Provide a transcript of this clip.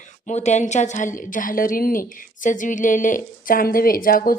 मोत्यांच्या झालरींनी सजविलेले चांदवे जागोजागी.